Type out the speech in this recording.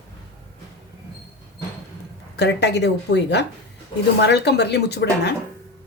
ಕರೆಕ್ಟಾಗಿದೆ ಉಪ್ಪು. ಈಗ ಇದು ಮರಳ್ಕೊಂಬರಲಿ, ಮುಚ್ಚಿಬಿಡೋಣ.